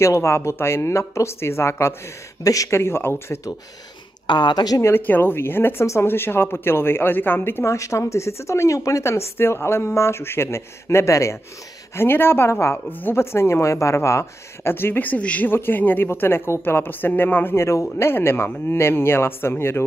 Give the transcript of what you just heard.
Tělová bota je naprostý základ veškerého outfitu. A takže měli tělový. Hned jsem samozřejmě šahala po tělových, ale říkám, teď máš tam ty, sice to není úplně ten styl, ale máš už jedny, neber je. Hnědá barva vůbec není moje barva. A dřív bych si v životě hnědý boty nekoupila, prostě nemám hnědou, ne nemám, neměla jsem hnědou.